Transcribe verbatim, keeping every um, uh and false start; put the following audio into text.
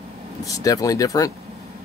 It's definitely different.